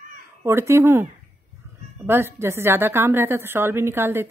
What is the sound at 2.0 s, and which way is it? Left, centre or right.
A woman's voice, right.